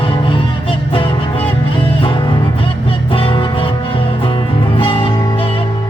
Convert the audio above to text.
(no speech)